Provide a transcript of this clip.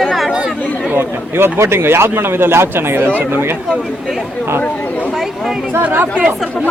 Okay, ಇವತ್ತು boating ಯಾವ್ದು madam? ಇದ್ರಲ್ಲಿ ಯಾವ್ದು ಚೆನ್ನಾಗಿದೆ ಅನ್ಸುತ್ತೆ ನಿಮಗೆ? ಹಾಂ. ಸ್ವಲ್ಪ.